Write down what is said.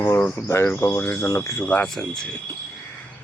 ভাইয়ের কবরের জন্য কিছু গাছ আনছি।